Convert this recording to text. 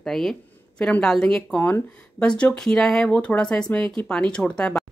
है ये। फिर हम डाल देंगे कॉर्न। बस जो खीरा है वो थोड़ा सा इसमें कि पानी छोड़ता है।